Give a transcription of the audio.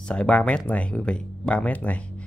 Sợi 3 mét này quý vị, 3 mét này.